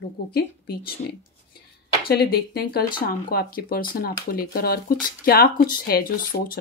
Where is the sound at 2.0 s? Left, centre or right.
Left.